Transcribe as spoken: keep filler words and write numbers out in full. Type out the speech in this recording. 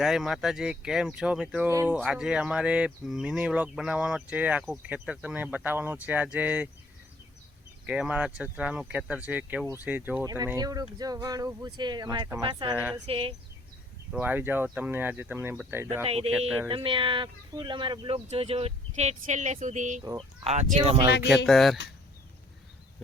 જય માતાજી, કેમ છો મિત્રો? આજે અમારે મિની વ્લોગ બનાવવાનો છે. આખું ખેતર તમને બતાવવાનું છે આજે કે અમારા છત્રાનું ખેતર છે, કેવું છે જો તમે. એમાં કેવડુંક જો વણ ઊભું છે, અમારે કપાસ મસ્ત, મસ્ત. આવેલો છે. તો આવી જાઓ, તમને આજે તમને બતાવી દઉં આખું બતાવી દઈએ. ખેતર. તમે આ ફૂલ અમારો બ્લોગ જોજો ઠેઠ છેલ્લે સુધી. તો આ છે કેવોક અમારું લાગે? ખેતર.